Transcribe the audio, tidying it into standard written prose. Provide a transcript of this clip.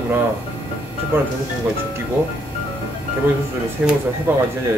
구나. 첫번째 도수부가 제끼고 개봉 소스를 세워서 해방하기 전에.